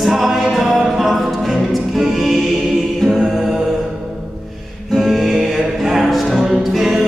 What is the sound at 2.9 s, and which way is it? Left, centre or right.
Mantra, centre.